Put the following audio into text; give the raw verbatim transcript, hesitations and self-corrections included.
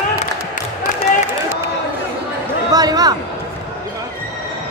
Lima, lima.